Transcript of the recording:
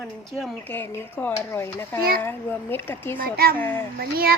มันเชื่อมแค่นี้ก็อร่อยนะคะ รวมมิตรกะทิสดค่ะ มาเนี่ย.